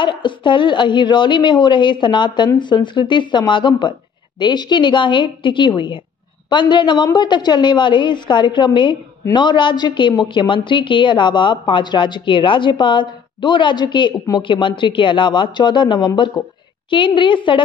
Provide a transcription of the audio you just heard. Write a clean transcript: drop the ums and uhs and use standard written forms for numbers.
स्थल अहिरौली में हो रहे सनातन संस्कृति समागम पर देश की निगाहें टिकी हुई है। 15 नवंबर तक चलने वाले इस कार्यक्रम में 9 राज्य के मुख्यमंत्री के अलावा 5 राज्य के राज्यपाल, 2 राज्य के उप मुख्यमंत्री के अलावा 14 नवंबर को केंद्रीय सड़क।